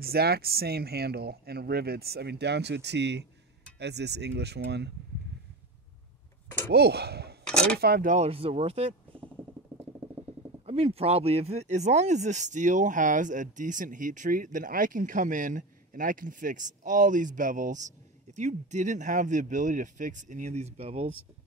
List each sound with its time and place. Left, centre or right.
0.0 s speech: right
6.7 s speech: right
10.6 s speech: right